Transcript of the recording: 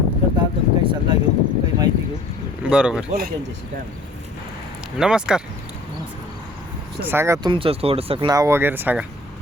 करता आलो, काही सल्ला घेऊ, काही माहिती घेऊ. बरोबर. बोला त्यांच्याशी, काय म्हणता. नमस्कार. नमस्कार. सांगा तुमचं थोडंसं नाव वगैरे सांगा.